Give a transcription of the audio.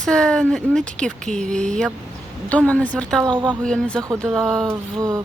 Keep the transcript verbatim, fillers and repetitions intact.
Це не, не тільки в Києві. Я вдома не звертала увагу, я не заходила в